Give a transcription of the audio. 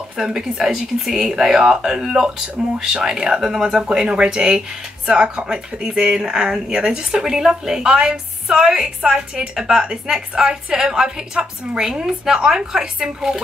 Them because, as you can see, they are a lot more shinier than the ones I've got in already, so I can't wait to put these in, and yeah, they just look really lovely. I am so excited about this next item. I picked up some rings. Now, I'm quite simple.